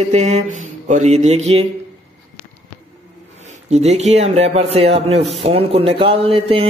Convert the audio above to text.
लेते हैं। और ये देखिए हम रैपर से अपने फोन को निकाल लेते हैं।